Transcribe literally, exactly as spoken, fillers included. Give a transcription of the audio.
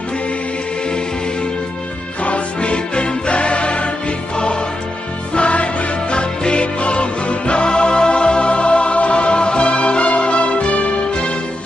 Wing, 'cause we've been there before. Fly with the people who know.